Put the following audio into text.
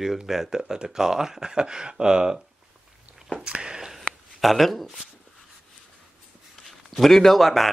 រឿងដែលតកអាហ្នឹងមនុស្សនៅអត់បាន។